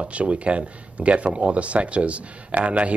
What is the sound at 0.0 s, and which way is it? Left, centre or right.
Speech, right.